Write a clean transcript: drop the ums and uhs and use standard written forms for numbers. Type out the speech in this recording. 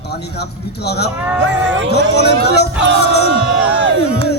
ตอนนี้ครับวิกรอครับ ยก golem ขึ้นแล้วปาลงโอ้โห